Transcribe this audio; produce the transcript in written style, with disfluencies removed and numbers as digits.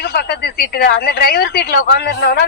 பக்கத்து சீட்டு தான். அந்த டிரைவர் சீட்ல உட்கார்ந்து இருந்தவங்க.